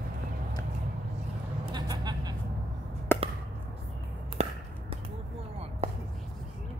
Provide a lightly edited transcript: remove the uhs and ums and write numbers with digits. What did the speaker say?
4-4-1.